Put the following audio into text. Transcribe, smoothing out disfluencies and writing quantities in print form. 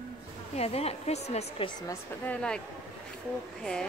Yeah, they're not Christmas Christmas, but they're like 4 pair.